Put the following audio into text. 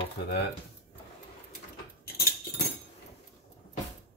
To that.